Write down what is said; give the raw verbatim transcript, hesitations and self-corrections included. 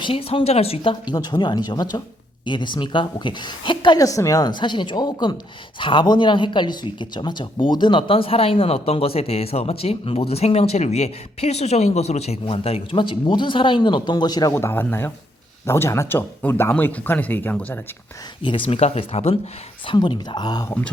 없이 성장할 수 있다? 이건 전혀 아니죠. 맞죠? 이해됐습니까? 오케이. 헷갈렸으면 사실은 조금 사 번이랑 헷갈릴 수 있겠죠. 맞죠? 모든 어떤 살아있는 어떤 것에 대해서, 맞지? 음, 모든 생명체를 위해 필수적인 것으로 제공한다 이거죠. 맞지? 모든 살아있는 어떤 것이라고 나왔나요? 나오지 않았죠? 우리 나무에 국한해서 얘기한 거잖아, 지금. 이해됐습니까? 그래서 답은 삼 번입니다. 아, 엄청.